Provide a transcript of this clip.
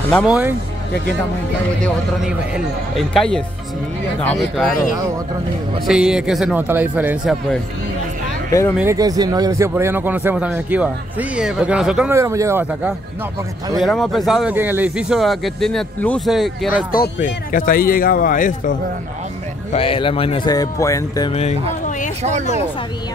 ¿Andamos en? Que aquí andamos en calles de otro nivel. ¿En calles? Sí, no, pues claro. Otro nivel. Sí, es que se nota la diferencia, pues. Pero mire que si no hubiera sido por ella, no conocemos también aquí, va. Sí, es porque nosotros no hubiéramos llegado hasta acá. No, porque está hubiéramos pensado que en el edificio que tiene luces, que era el tope, que hasta ahí llegaba esto. Pero no, hombre. Pues, la imagínese ese puente, men. Todo esto no lo sabía.